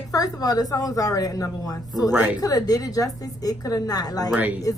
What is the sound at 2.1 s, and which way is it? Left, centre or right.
Speech, right.